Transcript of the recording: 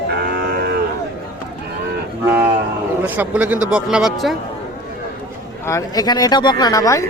এগুলো সবগুলো কিন্তু বকনা বাচ্চা। আর এখানে এটা বকনা না ভাই?